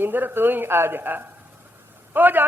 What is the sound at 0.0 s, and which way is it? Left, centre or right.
A man's voice, right.